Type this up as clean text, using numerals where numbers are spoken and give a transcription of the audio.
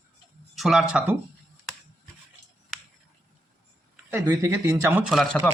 ছোলার ছাতু, এই 2 থেকে 3 চামচ ছোলার ছাতু।